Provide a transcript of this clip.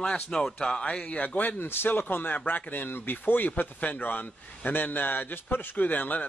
Last note, I go ahead and silicone that bracket in before you put the fender on, and then just put a screw there and let